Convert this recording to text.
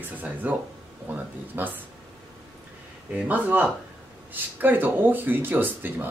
クササイズを行っていきます。まずはしっかりと大きく息を吸っていきま